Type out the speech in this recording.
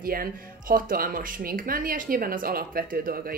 Ilyen hatalmas sminkmániás, nyilván az alapvető dolgai.